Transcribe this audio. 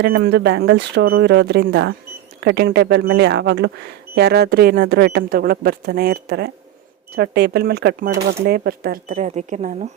ಅಂದರೆ ನಮ್ಮದು bangle store ಇರೋದ್ರಿಂದ ಕಟಿಂಗ್ ಟೇಬಲ್ ಮೇಲೆ ಯಾವಾಗಲೂ ಯಾರಾದರೂ ಏನಾದರೂ ಐಟಮ್ ತೊಗೊಳಕ್ಕೆ ಬರ್ತಾನೆ ಇರ್ತಾರೆ. ಸೊ ಟೇಬಲ್ ಮೇಲೆ ಕಟ್ ಮಾಡುವಾಗಲೇ ಬರ್ತಾ ಇರ್ತಾರೆ. ಅದಕ್ಕೆ ನಾನು.